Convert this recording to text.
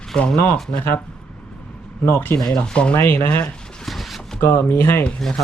กล่องนอกนะครับ นอกที่ไหนหรอกล่องในนะฮะ ก็มีให้นะครับ